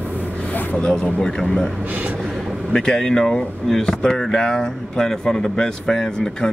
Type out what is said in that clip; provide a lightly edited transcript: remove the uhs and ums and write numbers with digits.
Oh, that was old boy coming back. Big Cat, you know, it's third down, playing in front of the best fans in the country.